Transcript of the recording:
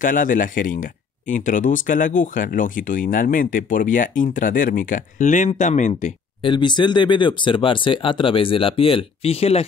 Cala de la jeringa. Introduzca la aguja longitudinalmente por vía intradérmica lentamente. El bisel debe de observarse a través de la piel. Fije la